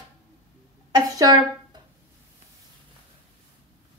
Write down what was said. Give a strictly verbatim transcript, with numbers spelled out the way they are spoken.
F sharp.